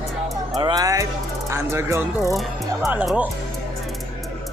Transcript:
Alright, underground to. Laro.